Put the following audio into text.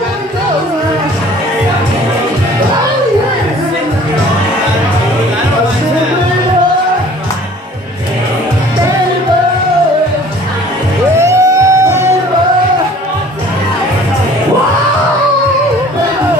Oh, yeah. I said, baby, baby, baby. Wow.